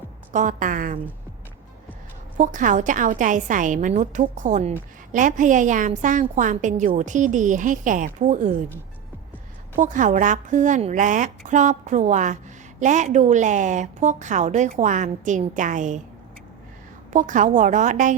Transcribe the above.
ก็ตาม พวกเขาจะเอาใจใส่มนุษย์ทุกคนและพยายามสร้างความเป็นอยู่ที่ดีให้แก่ผู้อื่น พวกเขารักเพื่อนและครอบครัว และดูแลพวกเขาด้วยความจริงใจ พวกเขาหัวเราะได้